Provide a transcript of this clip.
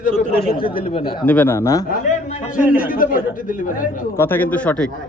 নেবে না। না, কথা কিন্তু সঠিক।